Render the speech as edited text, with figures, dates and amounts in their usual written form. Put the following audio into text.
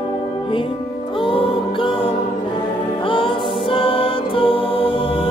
Him. Oh, come, let us adore.